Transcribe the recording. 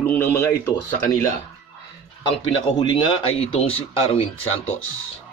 Ng mga ito sa kanila. Ang pinakahuli nga ay itong si Arwind Santos.